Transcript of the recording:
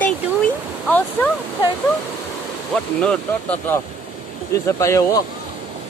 They doing also turtle? What? No, not at all. It's a firework.